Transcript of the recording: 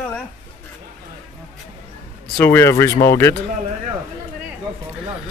So we have reached Mawgate.